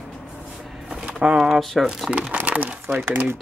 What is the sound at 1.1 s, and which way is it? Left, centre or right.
Speech, centre.